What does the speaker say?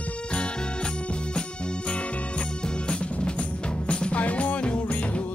I want you.